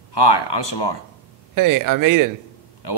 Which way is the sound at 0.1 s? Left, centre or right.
Left.